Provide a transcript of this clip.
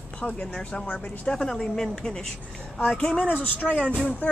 pug in there somewhere, but he's definitely Min Pinish. Came in as a stray on June